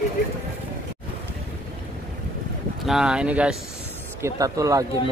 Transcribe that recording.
Nah, ini guys, kita tuh lagi